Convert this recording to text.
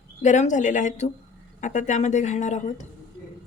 गरम झालेलं आहे तूप, आता त्यामध्ये घालणार आहोत.